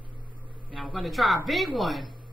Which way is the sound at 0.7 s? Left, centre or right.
Centre.